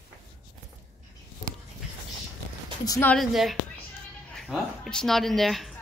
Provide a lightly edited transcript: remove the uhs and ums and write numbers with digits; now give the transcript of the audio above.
It's not in there. Huh? It's not in there.